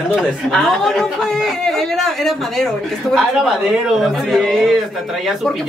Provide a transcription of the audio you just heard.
No, no fue, él era Madero, el que estuvo en Ah, era Madero, sí, hasta traía su Porque